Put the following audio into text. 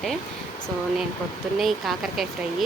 So నేను పొద్దున్నే ఈ కాకరకాయ ఫ్రై.